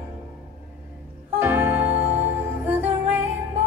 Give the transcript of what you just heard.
Over the rainbow.